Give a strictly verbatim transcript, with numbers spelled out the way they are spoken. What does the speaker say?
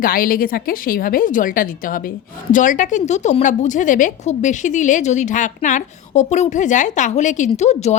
গায়ে লেগে থাকে সেইভাবে জলটা দিতে হবে। জলটা কিন্তু তোমরা বুঝে দেবে, খুব বেশি দিলে যদি ঢাকনার ওপরে উঠে যায় তাহলে কিন্তু জল।